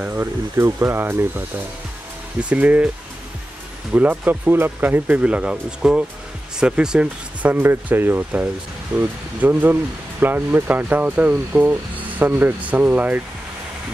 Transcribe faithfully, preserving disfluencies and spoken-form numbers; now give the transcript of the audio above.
है और इनके ऊपर आ नहीं पाता है। इसलिए गुलाब का फूल आप कहीं पे भी लगाओ, उसको sufficient sun rays चाहिए होता है। तो zone zone plant में कांटा होता है उनको sun rays, sunlight.